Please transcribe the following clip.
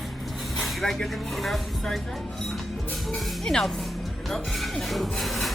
You like getting enough this size? Enough. Enough?